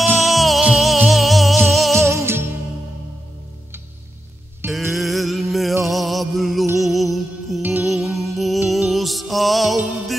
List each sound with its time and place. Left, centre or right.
0.2 s music: centre
2.0 s music: right
4.6 s music: centre